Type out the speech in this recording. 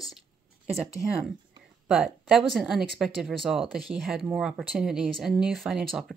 is up to him. But that was an unexpected result, that he had more opportunities and new financial opportunities.